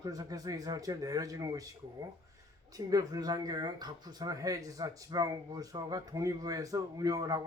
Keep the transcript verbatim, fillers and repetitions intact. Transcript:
분석해서 의사결정을 내려주는 것이고, 팀별 분산 경영은 각 부서나 해외지사, 지방부서가 독립해서 운영을 하고.